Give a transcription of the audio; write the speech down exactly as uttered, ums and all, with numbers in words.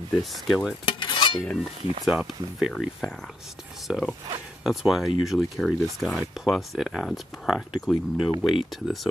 this skillet and heats up very fast. So that's why I usually carry this guy. Plus, it adds practically no weight to this.